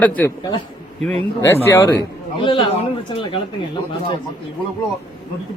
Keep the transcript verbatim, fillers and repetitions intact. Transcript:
இவன் எங்க வேஷ்டி அவரு. இல்ல இல்ல, ஒண்ணும் பிரச்சனை இல்ல, கலத்துங்க, எல்லாம் பார்த்தாச்சு. இவ்வளவு.